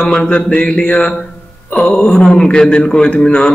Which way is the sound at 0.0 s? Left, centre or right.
Left.